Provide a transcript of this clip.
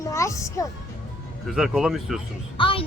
Aşkım. Kızlar, kola mı istiyorsunuz? Aynen.